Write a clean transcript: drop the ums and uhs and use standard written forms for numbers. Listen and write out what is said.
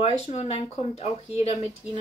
Geräuschen und dann kommt auch jeder mit ihnen.